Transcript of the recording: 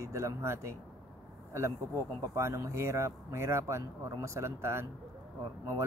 Dalamhati. Alam ko po kung paano mahirapan or masalantaan or mawala.